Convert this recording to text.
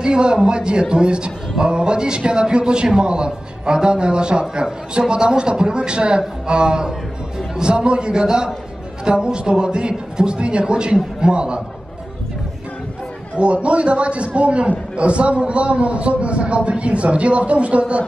В воде, то есть водички она пьет очень мало, данная лошадка. Все потому, что привыкшая за многие года к тому, что воды в пустынях очень мало. Вот. Ну и давайте вспомним самую главную особенность ахалтекинцев. Дело в том, что это